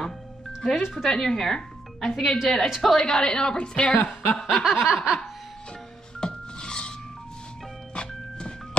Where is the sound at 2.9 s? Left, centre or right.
Centre.